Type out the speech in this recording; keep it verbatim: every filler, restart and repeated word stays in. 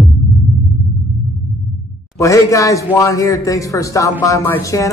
Well, hey guys, Juan here. Thanks for stopping by my channel.